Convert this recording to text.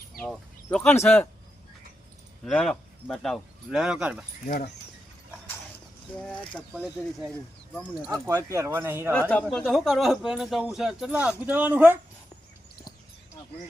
ચોકન છે. લેલો, બતાવો, લેલો કર. લેડો. ચપ્પલે પેલી સાઈડ. આ કોઈ પહેરવા નહીં. અરે, ચપ્પલ તો શું કરવા પહેરીને જવું છે? કેટલા આગું જવાનું છે? આપણે.